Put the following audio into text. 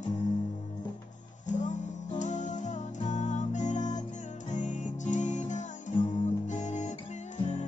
तुम तोड़ो ना मेरा दिल, नहीं जीना यूं तेरे बिन।